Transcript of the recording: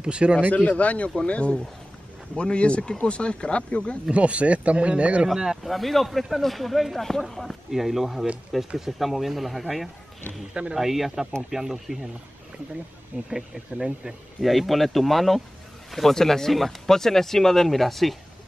Pusieron X. Hacerle daño con eso. Bueno, ¿y ese qué cosa es? ¿Crappie o qué? No sé, está muy negro. Ramiro, préstanos tu regla, porfa. Y ahí lo vas a ver. ¿Ves que se están moviendo las agallas? Ahí ya está pompeando oxígeno. Ok, excelente. Y ahí pone tu mano, pónsela encima. Pónsela encima de él, mira, así.